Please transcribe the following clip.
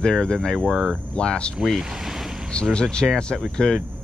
There than they were last week. So there's a chance that we could